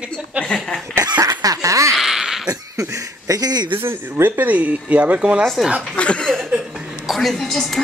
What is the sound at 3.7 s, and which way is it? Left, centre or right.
Speech, right.